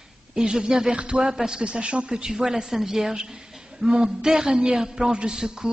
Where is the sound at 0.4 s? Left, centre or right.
Centre.